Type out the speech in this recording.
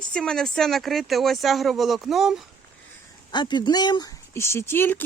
У мене все накрите ось агроволокном, а під ним іще тільки.